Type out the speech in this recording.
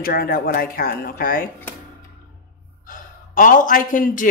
Drowned out what I can, okay? All I can do.